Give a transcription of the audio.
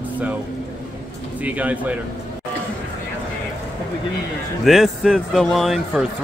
So, see you guys later. This is the line for